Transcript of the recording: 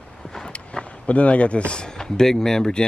But then I got this big Mamberjam.